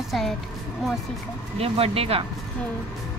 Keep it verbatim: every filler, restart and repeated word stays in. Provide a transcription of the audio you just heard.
शायद मौसी का। ये बर्थडे का। हम्म।